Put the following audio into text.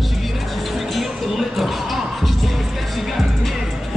She get extra freaky off the liquor. She told me that she got a man.